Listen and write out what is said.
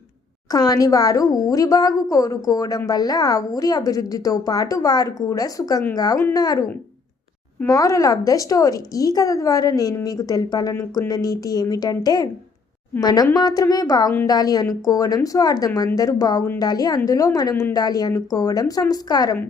కానీ వారు ఊరి బాగు కోరుకోవడం వల్ల ఆ ఊరి అభివృద్ధితో పాటు వారు కూడా సుఖంగా ఉన్నారు. Moral of the story. ఈ కథ ద్వారా నేను మీకు తెలపాలనుకున్న నీతి ఏమిటంటే, మనం మాత్రమే బాగుండాలి అనుకోవడం స్వార్థం. అందరూ బాగుండాలి, అందులో మనం ఉండాలి అనుకోవడం సంస్కారం.